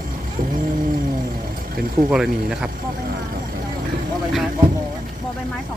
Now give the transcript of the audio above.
โอ้เป็นคู่กรณีนะครับ บอใบไม้ บอใบไม้บอบ บอใบไม้